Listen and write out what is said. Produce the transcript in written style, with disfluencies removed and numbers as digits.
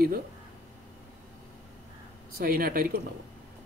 ഇത് സൈനായിട്ടായിരിക്കും ഉണ്ടാവുക.